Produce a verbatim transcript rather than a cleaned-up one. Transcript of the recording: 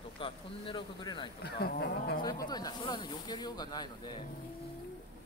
とか、トンネルをくぐれないとか、そういうことになる。それはね、避けるようがないので。